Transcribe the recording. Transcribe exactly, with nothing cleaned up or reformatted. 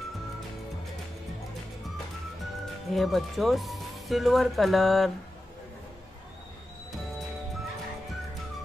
ये बच्चों silver colour.